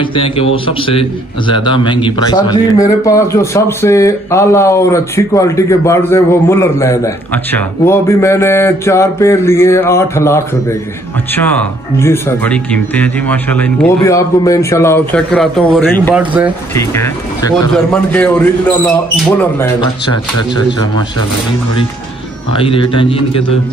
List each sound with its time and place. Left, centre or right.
0.0 s a man's voice: centre
12.0 s a man's voice: centre
16.7 s a man's voice: centre
22.5 s a man's voice: centre